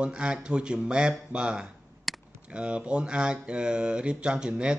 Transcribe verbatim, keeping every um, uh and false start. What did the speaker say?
អូនអាចធ្វើជា map បាទអឺបងអូនអាចរៀបចំជា net។